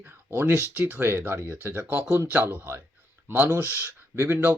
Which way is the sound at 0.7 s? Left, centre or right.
Right.